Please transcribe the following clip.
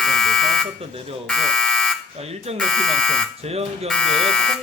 정도 섰다 내려오고, 자, 일정 높이만큼 제형 경계에.